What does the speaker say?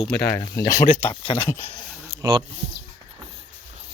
ไม่ได้นะมันยังไม่ได้ตัดขนาด รถ